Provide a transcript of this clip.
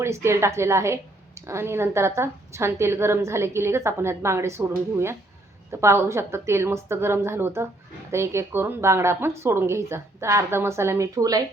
थोडीच तेल टाकलेलं आहे आणि नंतर आता छान तेल गरम झाले की लगेच आपण ह्यात बांगडे सोडून घेऊया. तर पाहू शकता तेल मस्त गरम झालं होतं. आता एक एक करून बांगडा आपण सोडून घ्यायचा. तर अर्धा मसाला मी ठेवला आहे.